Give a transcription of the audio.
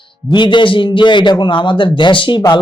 বিদেশ ইন্ডিয়া এটা কোনো, আমাদের দেশই ভালো।